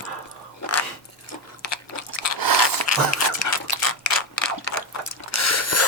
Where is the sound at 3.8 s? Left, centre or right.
Left.